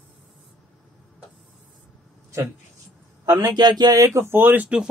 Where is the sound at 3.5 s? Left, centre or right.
Right.